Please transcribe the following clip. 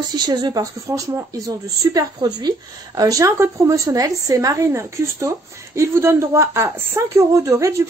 Aussi chez eux parce que franchement ils ont de super produits. J'ai un code promotionnel, c'est Marine Custo. Il vous donne droit à 5 € de réduction.